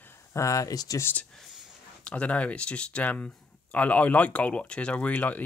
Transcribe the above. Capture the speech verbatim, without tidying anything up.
Uh, it's just, I don't know, it's just, um, I, I like gold watches. I really like the